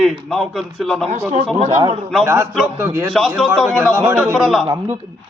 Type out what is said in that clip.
ನಾವು ಕನ್ಸಿಲ್ಲ, ನಮ್ಗೆ ನಾವು ಶಾಸ್ತ್ರೋಕ್ತವಾಗಿ ಏನ್ ಮಾಡ್ಬೇಕು ಶಾಸ್ತ್ರೋಕ್ತವಾಗಿ ನಾವು ಮುಟ್ಟಕ್ ಬರಲ್ಲ. ನಮ್ದು.